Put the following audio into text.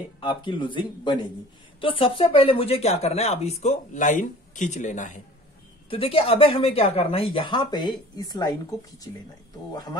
आपकी लूजिंग बनेगी। तो सबसे पहले मुझे क्या करना है, अब इसको लाइन खींच लेना है। तो देखिए अब हमें क्या करना है, यहाँ पे इस लाइन को खींच लेना है। तो हमारे